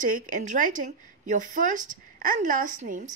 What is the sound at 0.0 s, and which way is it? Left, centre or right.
A woman's voice, right.